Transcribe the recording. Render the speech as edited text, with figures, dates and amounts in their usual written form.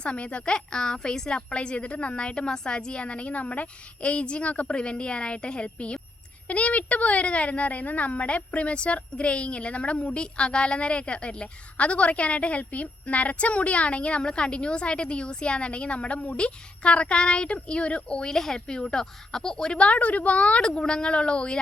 സമയത്തൊക്കെ ഫേസിൽ അപ്ലൈ ചെയ്തിട്ട് നന്നായിട്ട് മസാജ് ചെയ്യാന്നുണ്ടെങ്കിൽ നമ്മുടെ ഏജിങ് ഒക്കെ പ്രിവെൻറ്റ് ചെയ്യാനായിട്ട് ഹെൽപ്പ് ചെയ്യും. പിന്നെ ഞാൻ വിട്ടുപോയൊരു കാര്യം എന്ന് പറയുന്നത് നമ്മുടെ പ്രിമച്വർ ഗ്രേയിങ് ഇല്ലേ, നമ്മുടെ മുടി അകാലനരയൊക്കെ വരില്ലേ, അത് കുറയ്ക്കാനായിട്ട് ഹെൽപ്പ് ചെയ്യും. നരച്ച മുടിയാണെങ്കിൽ നമ്മൾ കണ്ടിന്യൂസ് ആയിട്ട് ഇത് യൂസ് ചെയ്യാന്നുണ്ടെങ്കിൽ നമ്മുടെ മുടി കറക്കാനായിട്ടും ഈ ഒരു ഓയിൽ ഹെൽപ്പ് ചെയ്യും കേട്ടോ. അപ്പോൾ ഒരുപാട് ഒരുപാട് ഗുണങ്ങളുള്ള ഓയിലാണ്.